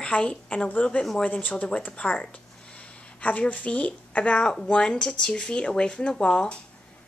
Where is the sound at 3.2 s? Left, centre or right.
Left.